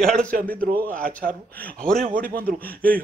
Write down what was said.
ಅಳಿಸಿ ಅಂದಿದ್ರು ಆಚಾರ್ರು. ಅವರೇ ಓಡಿ ಬಂದ್ರು, ಏಯ್.